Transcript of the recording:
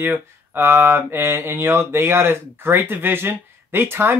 And you know, they got a great division. They timed